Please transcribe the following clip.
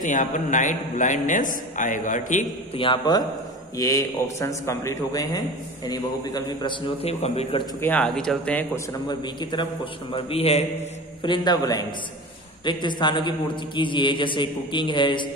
तो यहाँ पर नाइट ब्लाइंडनेस आएगा। ठीक, तो यहाँ पर ये ऑप्शंस कंप्लीट हो गए हैं, यानी बहुविकल्पी प्रश्न जो थे वो कंप्लीट कर चुके हैं। आगे चलते हैं question number B की तरफ। Question number B है fill in the blanks, रिक्त स्थानों की पूर्ति कीजिए। जैसे कुकिंग है,